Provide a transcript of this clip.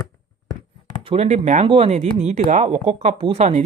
చూడండి, మ్యాంగో అనేది నీట్గా ఒక్కొక్క పూస అనేది.